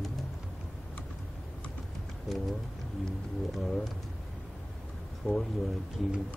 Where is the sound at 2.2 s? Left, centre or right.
Centre.